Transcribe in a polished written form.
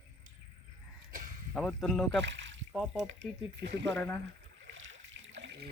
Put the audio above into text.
আমার তোর নৌকা pop pop pit কিছু করে না।